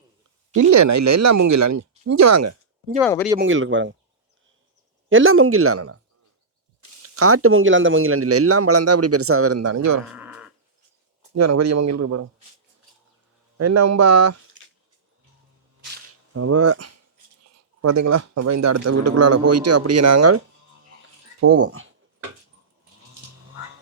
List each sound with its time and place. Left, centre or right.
0.5 s a man's voice: right
3.0 s speech: centre
3.3 s speech: right
5.0 s speech: right
7.0 s speech: right
10.1 s a sound: centre
11.3 s a man's voice: right
13.6 s a man's voice: right
16.3 s speech: right
17.8 s a man's voice: right
21.4 s speech: right